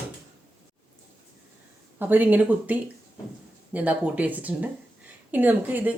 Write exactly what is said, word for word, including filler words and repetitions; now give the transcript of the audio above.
അപ്പോൾ ഇതിങ്ങനെ കുത്തി ഞാൻ എന്താ പൂട്ടി വെച്ചിട്ടുണ്ട്. ഇനി നമുക്ക് ഇത്.